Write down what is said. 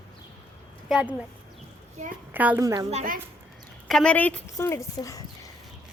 Yardım et. Kaldım ben burada. Kamerayı tutsun birisi.